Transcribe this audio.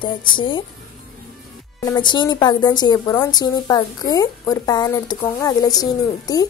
நம்ம சீனி பாகு தான் செய்ய போகிறோம். சீனி பாகுக்கு ஒரு பேன் எடுத்துக்கோங்க. அதில் சீனி ஊற்றி.